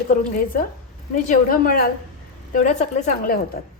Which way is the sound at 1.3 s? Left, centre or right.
Left.